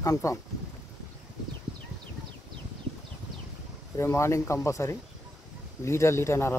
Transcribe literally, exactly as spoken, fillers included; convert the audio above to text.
Confirm. రేపు morning compulsory litre లీటర్న్నర.